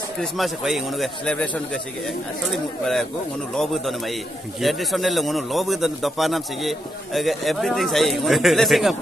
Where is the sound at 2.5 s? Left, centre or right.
Centre.